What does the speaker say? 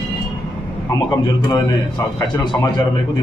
అమ్మకం జరుగుతున్నదనే ఖచ్చితమైన సమాచారం మేరకు.